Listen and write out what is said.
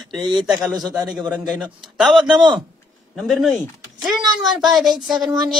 Di kita kalusot ani ka barangay no. Tawag na mo. Number noy. 0915-871.